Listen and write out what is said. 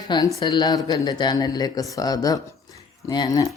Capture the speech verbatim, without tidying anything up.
Friends, എല്ലാവർക്കും എന്റെ ചാനലിലേക്ക് സ്വാഗതം. ഞാൻ.